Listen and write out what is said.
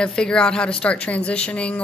Figure out how to start transitioning.